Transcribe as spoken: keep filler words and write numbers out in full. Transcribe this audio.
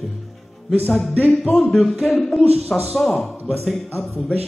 Mais ça dépend de quelle bouche ça sort. Aber es hängt ab, von welcher